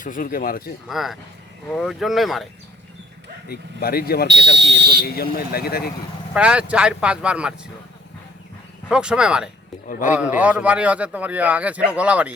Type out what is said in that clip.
শ্বশুরকে মারছে? হ্যাঁ, ওই জন্যই মারে। এই বাড়ির যে আমার কেচাল কি এরকম এই জন্যই লাগে থাকে কি? প্রায় 4-5 বার মারছিল, সব সময় মারে। ওর বাড়ি কোনটি আসলে? ওর বাড়ি হচ্ছে তোমার আগে ছিল গোলাবাড়ি।